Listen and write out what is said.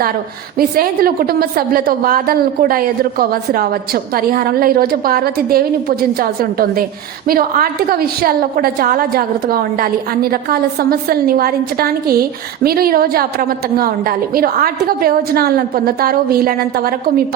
మీ స్నేహితులు, కుటుంబ సభ్యులతో బాధలను కూడా ఎదుర్కోవాల్సి రావచ్చు. పరిహారంలో ఈరోజు పార్వతీదేవిని పూజించాల్సి ఉంటుంది. మీరు ఆర్థిక విషయాల్లో కూడా చాలా జాగ్రత్తగా ఉండాలి. అన్ని రకాల సమస్యలు నివారించడానికి మీరు ఈరోజు అప్రమత్తంగా ఉండాలి. మీరు ఆర్థిక ప్రయోజనాలను పొందుతారు. వీలైనంత వరకు మీ